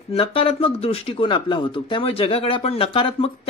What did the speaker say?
नकारात्मक दृष्टिकोन आपला होतो. त्यामुळे जगाकडे आपण नकारात्मक.